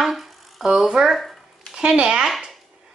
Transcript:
Over, connect.